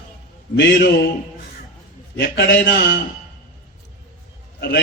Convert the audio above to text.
మీరు ఎక్కడైనా.